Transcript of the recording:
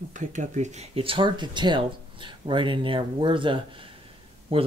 Pick up it. It's hard to tell right in there where the